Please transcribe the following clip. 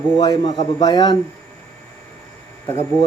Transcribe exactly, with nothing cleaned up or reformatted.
Buhay mga kababayan. Taga-buhay.